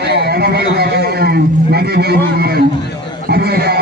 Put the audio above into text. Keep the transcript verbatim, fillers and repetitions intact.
எடப்பாடி நன்றி தெரிவிக்கிறேன்.